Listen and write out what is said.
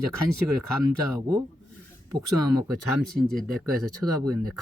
이제 간식을 감자하고 복숭아 먹고 잠시 이제 내과에서 쳐다보고 있는데.